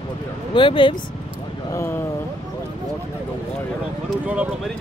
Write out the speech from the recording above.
Where, babes?